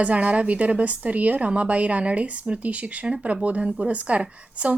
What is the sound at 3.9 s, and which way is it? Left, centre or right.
Speech, right.